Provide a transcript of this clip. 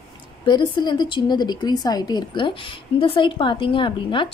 பெருசுலேருந்து சின்னது டிக்ரீஸ் ஆகிட்டே இருக்குது. இந்த சைட் பார்த்தீங்க அப்படின்னா.